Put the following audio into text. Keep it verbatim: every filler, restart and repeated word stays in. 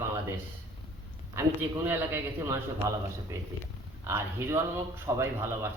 বাংলাদেশ। আমি যে কোনো এলাকায় গেছি, মানুষের ভালোবাসা পেয়েছি। আর হিরো আলমক সবাই ভালোবাসে।